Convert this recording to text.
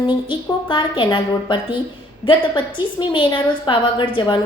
Eco car canal road પરથી ગત 25મી મેના રોજ પાવાગઢ જવાનું.